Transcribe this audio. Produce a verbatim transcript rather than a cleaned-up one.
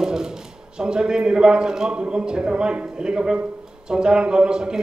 संसदीय निर्वाचनमा दुर्गम क्षेत्रमा हेलिकप्टर सञ्चालन गर्न सकिने।